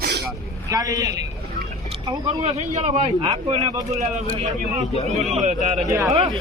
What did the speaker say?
40. આવું કરવું થઈ ગયા ભાઈ. આખો ને બબુલાલ, હું પૂછવાનું હોય 4000.